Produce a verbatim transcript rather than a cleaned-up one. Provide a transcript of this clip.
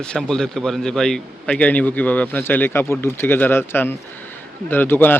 Sample দেখতে পারেন যে ভাই পাইকারি নিব কীভাবে। আপনার চাইলে কাপড় দূর থেকে যারা চান, যারা দোকানে।